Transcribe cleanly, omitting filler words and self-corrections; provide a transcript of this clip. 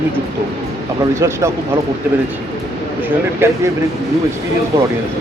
যুক্ত। আমরা রিসার্চটাও খুব ভালো করতে পেরেছি। তো সেখানে it can be a very new experience for audience.